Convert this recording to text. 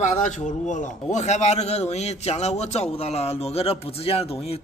怕他求助我了，我害怕这个东西将来我照顾他了，落个这不值钱的东西。